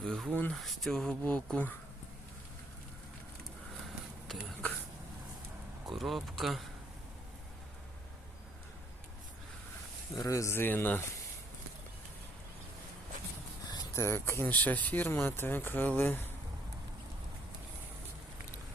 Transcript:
Двигун з цього боку. Так, коробка. Резина. Так, інша фірма, так, але.